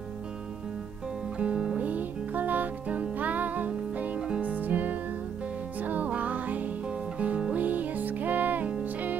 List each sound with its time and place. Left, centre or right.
1.4 s music: centre